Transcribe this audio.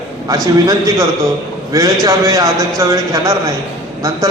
अशी विनंती करतो. वेळेच्या वेळ अधिकचा वेळ घेणार नाही. नंतर.